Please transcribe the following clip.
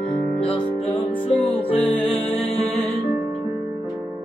Nacht am Suchen.